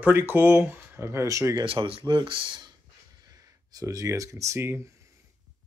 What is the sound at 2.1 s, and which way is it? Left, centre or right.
Speech, right.